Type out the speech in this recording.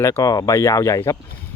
และก็ใบยาวใหญ่ครับ